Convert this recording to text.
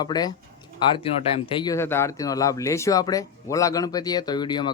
આપણે આરતીનો ટાઈમ થઈ ગયો છે, તો આરતીનો લાભ લેશું આપણે ઓલા ગણપતિએ. તો વિડીયોમાં.